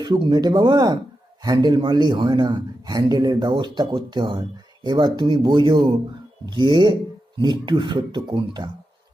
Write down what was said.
সুখ মেটে বাবা? হ্যান্ডেল মারলেই হয় না, হ্যান্ডেলের ব্যবস্থা করতে হয়। এবার তুমি বোঝো যে নিষ্ঠুর সত্য কোনটা।